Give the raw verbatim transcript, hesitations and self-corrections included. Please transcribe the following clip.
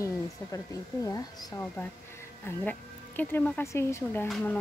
Seperti itu ya Sobat Anggrek. Oke, terima kasih sudah menonton.